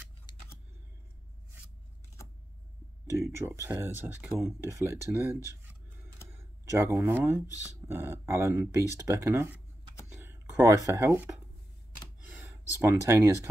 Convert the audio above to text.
Dude drops hairs, that's cool. Deflecting Edge. Juggle Knives. Alan Beast Beckoner. Cry for Help. Spontaneous.